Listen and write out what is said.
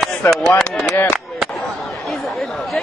The one, yeah.